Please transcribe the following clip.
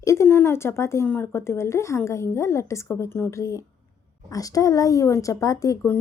ಇದನ್ನು ನಾವು ಚಪಾತಿ ಹೆಂಗೆ ಮಾಡ್ಕೋತೀವಲ್ರಿ, ಹಂಗೆ ಹಿಂಗೆ ಲಟ್ಟಿಸ್ಕೋಬೇಕು ನೋಡ್ರಿ. ಅಷ್ಟೇ ಅಲ್ಲ, ಈ ಒಂದು ಚಪಾತಿ.